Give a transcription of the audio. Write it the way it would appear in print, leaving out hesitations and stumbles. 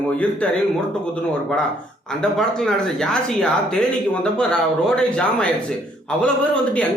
இருட்டறையில் முரட்டு குத்துன்னு ஒரு படம். அந்த படத்தில் நடிச்ச யாசியா தேனிக்கு வந்தப்போ ரோடே ஜாம் ஆயிடுச்சு. அவ்வளோ பேர் வந்துட்டு.